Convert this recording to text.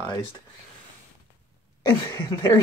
And there